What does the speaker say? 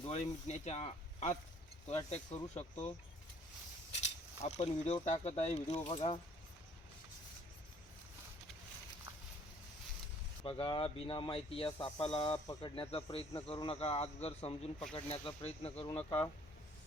डोळे मिटण्याच्या आत तो अटॅक करू शकतो. आपण व्हिडिओ टाकत आहे, व्हिडिओ बघा. बघा, बिना माहिती या सापाला पकडण्याचा प्रयत्न करू नका. अजगर समजून पकडण्याचा प्रयत्न करू नका.